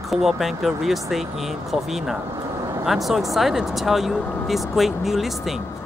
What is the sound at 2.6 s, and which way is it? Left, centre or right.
Vehicle, right.